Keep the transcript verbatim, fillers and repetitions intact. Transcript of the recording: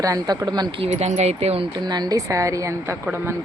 అంతా కూడా మనకి ఈ విధంగా అయితే ఉంటుందండి. శారీ అంతా కూడా మనకి.